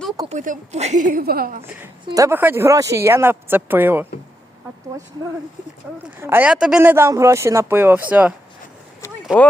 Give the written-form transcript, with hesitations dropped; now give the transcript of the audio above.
Купити пиво. В тебе хоч гроші є на це пиво? А точно. А я тобі не дам гроші на пиво, все. О,